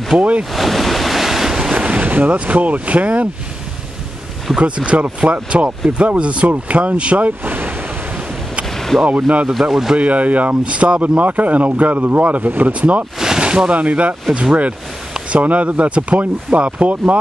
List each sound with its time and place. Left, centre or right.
0.1 s speech: right
0.5 s waves: centre
1.7 s boat: right
2.0 s speech: right
4.6 s speech: right
7.4 s ocean: right
8.6 s vehicle: centre
9.5 s speech: centre
9.9 s speech: right
10.6 s speech: right
13.2 s a sound: centre
13.7 s speech: right
14.3 s speech: right
15.3 s speech: right